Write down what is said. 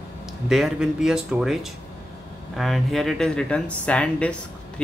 There will be a storage, and here it is written SanDisk.